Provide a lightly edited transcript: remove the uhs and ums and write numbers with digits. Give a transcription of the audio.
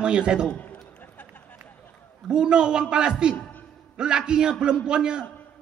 Saya tahu. Bunuh orang Palestin. Lelakinya, perempuannya.